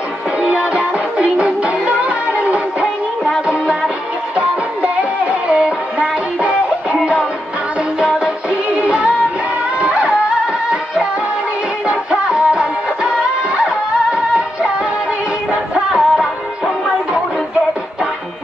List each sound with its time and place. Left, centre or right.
0.4 s music: right
4.4 s music: right
8.7 s music: right
11.9 s music of bollywood: right
14.1 s music: right
15.7 s music: centre